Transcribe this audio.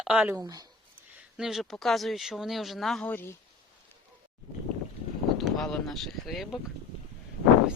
Аліуми. Вони вже показують, що вони вже на горі. Годувала наших рибок. Ось.